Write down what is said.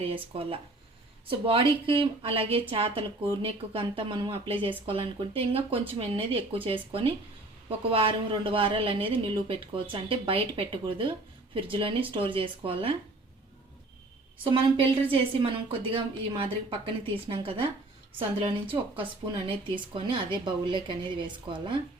చేసుకోవాలా. సో బాడీకి అలాగే చేతలకు నెక్కు అంతా మనం అప్లై చేసుకోవాలనుకుంటే ఇంకా కొంచెం అనేది ఎక్కువ చేసుకొని ఒక వారం 2 వారాలు అనేది నిలువ పెట్టుకోవచ్చు. అంటే బయట పెట్టకూడదు, ఫ్రిడ్జ్లోనే స్టోర్ చేసుకోవాలా. సో మనం ఫిల్టర్ చేసి మనం కొద్దిగా ఈ మాదిరి పక్కన తీసినాం కదా, సో అందులో నుంచి ఒక్క స్పూన్ అనేది తీసుకొని అదే బౌల్లోకి అనేది వేసుకోవాలా.